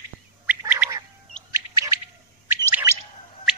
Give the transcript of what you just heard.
(no speech)